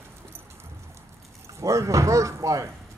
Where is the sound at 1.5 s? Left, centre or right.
Right.